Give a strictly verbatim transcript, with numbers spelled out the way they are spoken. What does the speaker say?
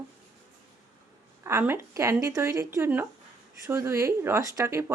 আমের ক্যান্ডি তৈরির জন্য শুধু এই রসটাকেই।